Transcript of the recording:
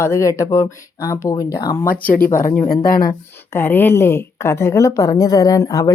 അത് കേട്ടപ്പോൾ ആ പൂവിന്റെ അമ്മച്ചെടി പറഞ്ഞു, എന്താണ് കരയല്ലേ, കഥകൾ പറഞ്ഞു തരാൻ അവൾ.